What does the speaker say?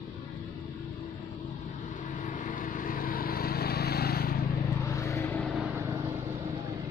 (no speech)